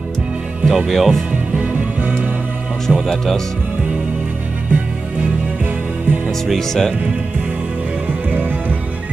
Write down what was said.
Dolby off. Not sure what that does. Let's reset.